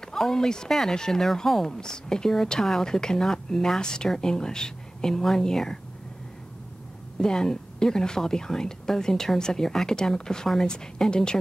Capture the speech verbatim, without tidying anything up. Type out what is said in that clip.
Only Spanish in their homes. If you're a child who cannot master English in one year, then you're going to fall behind, both in terms of your academic performance and in terms